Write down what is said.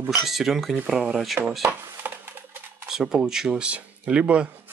Чтобы шестеренка не проворачивалась. Все получилось. Либо